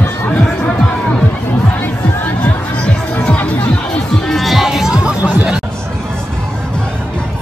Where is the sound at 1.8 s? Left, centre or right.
Left.